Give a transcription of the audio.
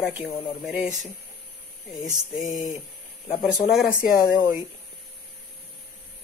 A quien honor merece. La persona agraciada de hoy.